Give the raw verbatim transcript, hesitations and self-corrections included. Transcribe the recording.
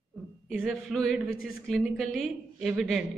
Is a fluid which is clinically evident.